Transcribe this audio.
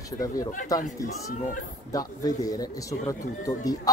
C'è davvero tantissimo da vedere e soprattutto di